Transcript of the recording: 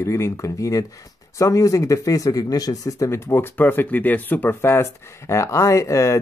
Really inconvenient. So I'm using the face recognition system. It works perfectly. They're super fast. I